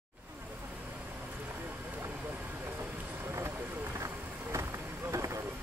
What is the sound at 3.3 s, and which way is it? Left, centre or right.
Vehicle, right.